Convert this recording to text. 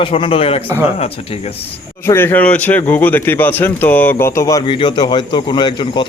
অন্যান্য জায়গায় রাখছেন না? আচ্ছা ঠিক আছে। দর্শক এখানে রয়েছে ঘুঘু, দেখতেই পাচ্ছেন। তো গতবার ভিডিওতে হয়তো কোনো একজন কথা